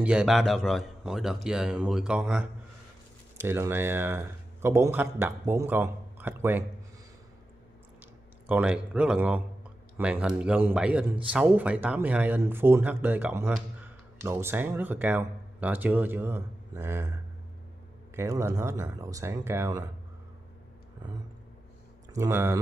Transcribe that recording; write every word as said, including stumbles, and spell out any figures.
Về ba đợt rồi, mỗi đợt về mười con ha. Thì lần này có bốn khách đặt bốn con, khách quen. Con này rất là ngon, màn hình gần bảy inch, sáu phẩy tám mươi hai inch, Full hát đê cộng ha. Độ sáng rất là cao. Đó, chưa chưa nè, kéo lên hết nè, độ sáng cao nè. Đó. Nhưng mà.